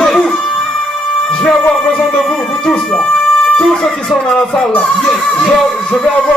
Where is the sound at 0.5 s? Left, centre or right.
Centre.